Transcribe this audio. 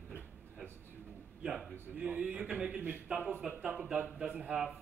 It has two. Yeah, you can make it with tuples, but tuple that doesn't have.